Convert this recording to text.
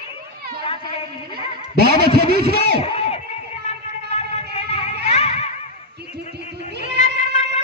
बहुत अच्छे बीच में। कि झूठी दुनिया।